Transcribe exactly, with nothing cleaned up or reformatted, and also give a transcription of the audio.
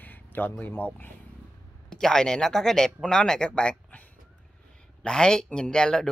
Chòi mười một. Chòi này nó có cái đẹp của nó này các bạn. Đấy, nhìn ra.